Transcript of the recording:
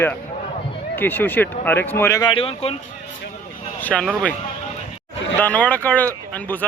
Keshav Sheth RX Morya. गाडीवर कोण? 96 रुपये. दानवाडा काळ आणि भुसा.